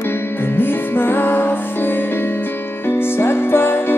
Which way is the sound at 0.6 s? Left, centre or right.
Left.